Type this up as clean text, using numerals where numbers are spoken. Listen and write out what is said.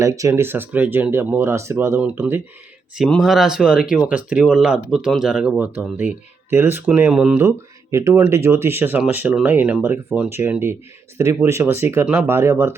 Like చేయండి, subscribe చేయండి. అమ్మవారి ఆశీర్వాదం ఉంటుంది. సింహరాశి వారికి ఒక స్త్రీ వల్ల అద్భుతం జరగబోతోంది. తెలుసుకునే ముందు ఎటువంటి జ్యోతిష్య సమస్యలున్నా ఈ నెంబర్కి ఫోన్ చేయండి. స్త్రీ పురుష వశీకరణ, భార్యాభర్త.